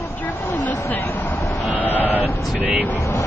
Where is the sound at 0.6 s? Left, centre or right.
Left.